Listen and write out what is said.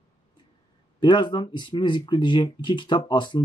Birazdan ismini zikredeceğim iki kitap aslında.